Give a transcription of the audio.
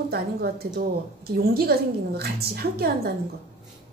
아닌 것 같아도 이렇게 용기가 생기는 거, 같이 함께 한다는 거.